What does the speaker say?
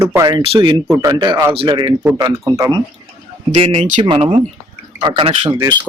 Points input అంటే auxiliary input అనుకుంటాము. దీని నుంచి మనము ఆ కనెక్షన్ తీసుకో.